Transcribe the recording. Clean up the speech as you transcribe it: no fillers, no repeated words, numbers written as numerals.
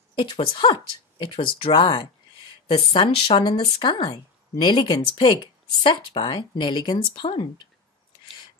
It was hot, it was dry. The sun shone in the sky. Neligan's pig sat by Neligan's pond.